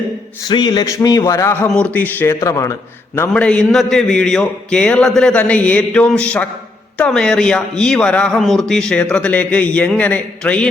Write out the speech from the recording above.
ശ്രീ ലക്ഷ്മി വരാഹമൂർത്തി ക്ഷേത്രമാണ്. നമ്മുടെ ഇന്നത്തെ വീഡിയോ കേരളത്തിലെ തന്നെ ഏറ്റവും ശക്തമേറിയ ഈ വരാഹമൂർത്തി ക്ഷേത്രത്തിലേക്ക് എങ്ങനെ ട്രെയിൻ